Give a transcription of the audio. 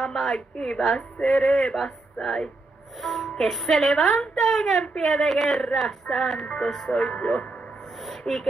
Que se levanten en pie de guerra, santo soy yo. Y que